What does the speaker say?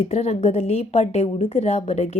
ಚಿತ್ರರಂಗದಲ್ಲಿ ಪಡ್ಡೆ ಹುಡುಗರ ಮನಗೆ.